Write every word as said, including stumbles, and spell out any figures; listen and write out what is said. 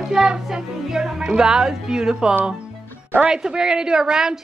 Do I have something weird on my head? That was beautiful. All right, so we're gonna do a round